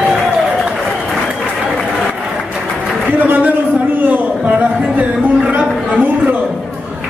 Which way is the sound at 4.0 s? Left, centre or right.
Right.